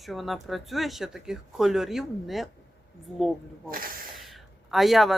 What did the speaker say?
Що вона працює, ще таких кольорів не вловлював. А я вас